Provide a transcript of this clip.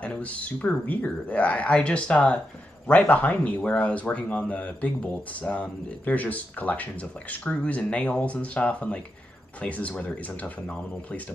And it was super weird. I just, right behind me where I was working on the big bolts, there's just collections of like screws and nails and stuff, and like places where there isn't a phenomenal place to